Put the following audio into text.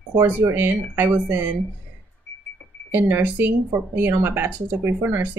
course you're in. I was in nursing for, you know, my bachelor's degree for nursing.